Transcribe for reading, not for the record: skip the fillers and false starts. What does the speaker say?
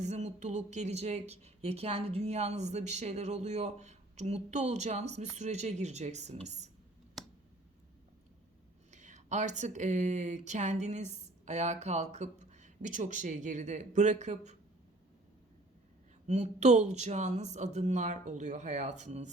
Mutluluk gelecek, ya kendi dünyanızda bir şeyler oluyor. Mutlu olacağınız bir sürece gireceksiniz. Artık kendiniz ayağa kalkıp birçok şeyi geride bırakıp mutlu olacağınız adımlar oluyor hayatınızda.